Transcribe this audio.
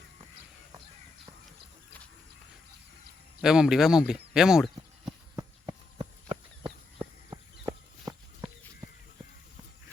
வேகமா முடி, வேகமா முடி, வேகமா விடு.